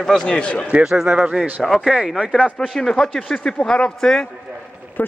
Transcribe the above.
Najważniejsza. Pierwsza jest najważniejsza. Okej, no i teraz prosimy, chodźcie wszyscy pucharowcy.